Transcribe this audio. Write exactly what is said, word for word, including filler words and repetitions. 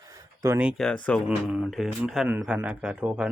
ตัวนี้จะส่งถึงท่านพันอากาศโทภา